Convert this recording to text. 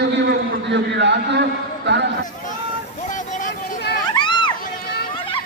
এবং প্রতিযোগীরা আছো তারা।